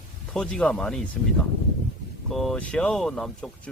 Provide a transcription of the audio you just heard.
토지가 많이 있습니다. 그 시아오 남쪽.